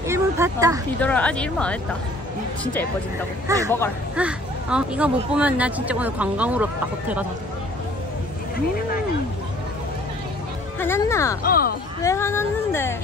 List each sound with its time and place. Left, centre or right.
0.0 s a sound: centre
1.0 s speech: centre
3.4 s speech: centre
10.8 s speech: centre
11.4 s speech: left
12.0 s speech: centre